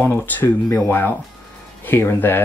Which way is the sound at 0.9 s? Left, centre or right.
Left.